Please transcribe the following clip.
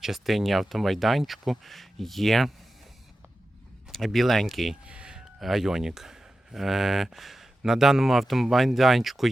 Частині автомайданчику є біленький Ioniq. На даному автомайданчику.